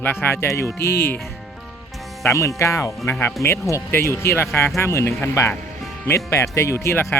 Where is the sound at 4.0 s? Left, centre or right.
Left.